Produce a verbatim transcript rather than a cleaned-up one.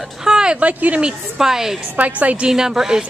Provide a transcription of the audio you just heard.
Hi, I'd like you to meet Spike. Spike's I D number is